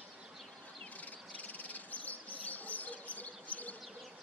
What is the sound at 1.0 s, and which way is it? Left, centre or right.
Bird, left.